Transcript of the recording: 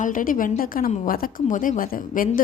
Already வெண்டைக்காய் நம்ம வதக்கும் போதே வெந்து.